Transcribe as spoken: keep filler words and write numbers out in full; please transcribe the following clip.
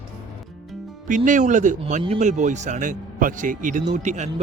പിന്നെയുള്ളത് മഞ്ഞുമ്മൽ ബോയ്സ് ആണ്. പക്ഷേ ഇരുന്നൂറ്റി അൻപത്.